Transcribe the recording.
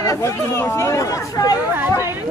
Try.